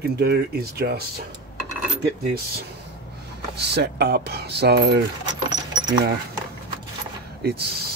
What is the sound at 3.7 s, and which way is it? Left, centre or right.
Speech, right.